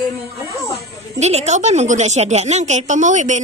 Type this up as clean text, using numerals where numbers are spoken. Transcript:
Dili kauban man gud na siya diha nang kay pamawi ba.